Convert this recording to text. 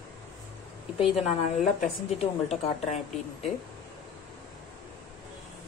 இப்போ இதை நான் நல்லா பிசைஞ்சிட்டு உங்கள்கிட்ட காட்டுறேன் எப்படின்ட்டு.